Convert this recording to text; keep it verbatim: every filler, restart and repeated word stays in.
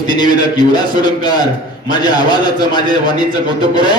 निवेदक युवराज सोडंकर माझ्या आवाजाचं, माझ्या वाणीचं कौतुक करो.